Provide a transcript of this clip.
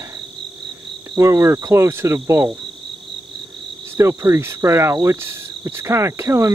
Where we're close to the bull. Still pretty spread out. What's kind of killing